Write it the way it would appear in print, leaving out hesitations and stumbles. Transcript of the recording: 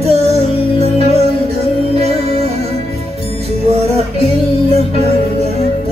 Tenang mendengar suara indah menyapa.